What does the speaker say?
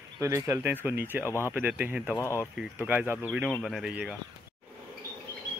तो ले चलते हैं इसको नीचे और वहाँ पे देते हैं दवा और फीड। तो गाइस आप लोग वीडियो में बने रहिएगा।